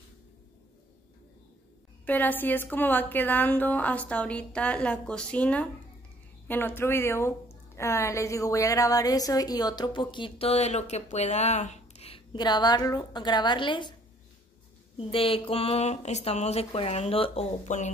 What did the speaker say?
Pero así es como va quedando hasta ahorita la cocina. En otro video les digo, voy a grabar eso y otro poquito de lo que pueda grabarles de cómo estamos decorando o poniendo.